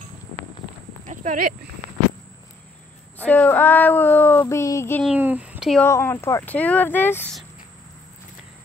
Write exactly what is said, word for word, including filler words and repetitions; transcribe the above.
That's about it. So I will be getting to y'all on part two of this.